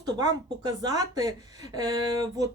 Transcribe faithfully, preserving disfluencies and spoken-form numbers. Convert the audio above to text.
Вам показати е, от,